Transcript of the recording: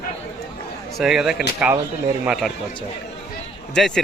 సరే కదా, ఇక్కడ కావాలంటే నేరుగా మాట్లాడుకోవచ్చు. జై శ్రీ.